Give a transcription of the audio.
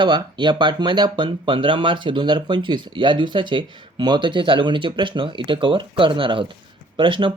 या पाठमध्ये आपण 15 मार्च 2025 या दिवसाचे महत्त्वाचे चालू घडीचे प्रश्न इथे कव्हर करणार आहोत. प्रश्न.